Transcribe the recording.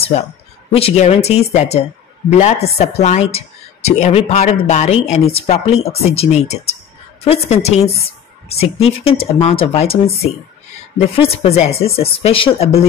Well, which guarantees that the blood is supplied to every part of the body and is properly oxygenated. Fruits contains significant amount of vitamin C. The fruits possesses a special ability.